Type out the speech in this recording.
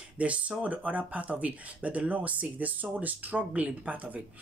They saw the other part of it, but the Lord said they saw the struggling part of it.